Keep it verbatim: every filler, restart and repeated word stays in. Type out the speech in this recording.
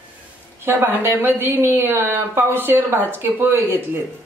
ह्या भांड्यामध्ये मी पावशेर भाजके पोहे घेतलेत.